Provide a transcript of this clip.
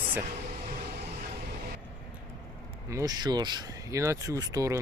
Ну що ж, і на цю сторону.